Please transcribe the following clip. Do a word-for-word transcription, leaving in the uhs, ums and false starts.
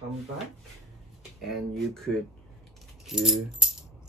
Come back and you could do.